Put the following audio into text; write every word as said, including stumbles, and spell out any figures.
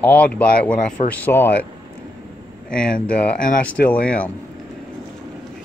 Awed by it when I first saw it, and, uh, and I still am.